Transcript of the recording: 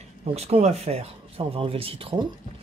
Donc ce qu'on va faire, ça on va enlever le citron.